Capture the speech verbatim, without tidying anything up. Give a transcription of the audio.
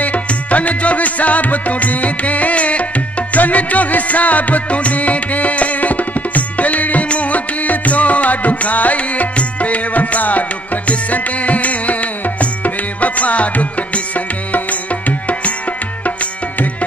تن جو حساب تون ڏيندي، تن جو حساب تون ڏيندي۔ دلڙي منهنجي تو آ ڏکائي، بيوفا ڏک ڏسندي، بيوفا ڏک ڏسندي۔